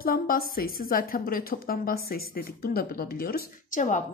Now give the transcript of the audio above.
Toplam baz sayısı, zaten buraya toplam baz sayısı dedik. Bunu da bulabiliyoruz. Cevabımız